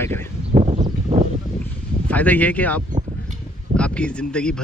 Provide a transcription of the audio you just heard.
करें। फ़ायदा ये है कि आपकी ज़िंदगी भर।